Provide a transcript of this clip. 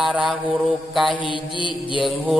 Huruf kahiji jeung.